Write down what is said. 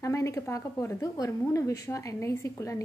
நம்ம இன்றைக்கி பார்க்க போகிறது ஒரு 3 விஷயம் என்ஐசிக்குள்ளே.